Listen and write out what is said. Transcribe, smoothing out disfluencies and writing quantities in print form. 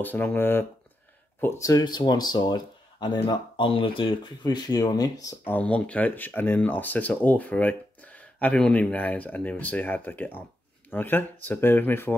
And I'm going to put two to one side, and then I'm going to do a quick review on this on one coach, and then I'll set up all three, have him running round, and then we'll see how they get on. Okay, so bear with me for